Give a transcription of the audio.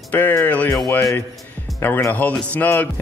Barely away. Now we're gonna hold it snug.